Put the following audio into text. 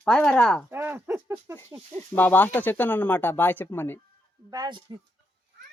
Bye వరా. మా భాషలో చెప్తాను అన్నమాట, బాయ్ చెప్పమని. బాయ్.